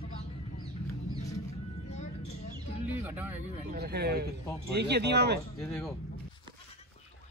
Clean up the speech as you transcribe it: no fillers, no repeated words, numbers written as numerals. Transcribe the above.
एक ही दिया में। ये देखो।